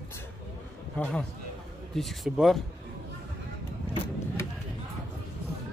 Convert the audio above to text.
Aha, diskisi bar.